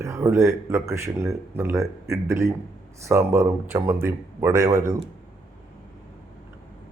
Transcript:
രാവിലെ ലൊക്കേഷനിൽ നല്ല ഇഡ്ഡലിയും സാമ്പാറും ചമ്മന്തിയും വടയുമായിരുന്നു.